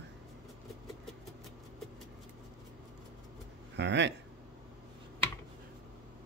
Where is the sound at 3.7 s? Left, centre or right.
Right.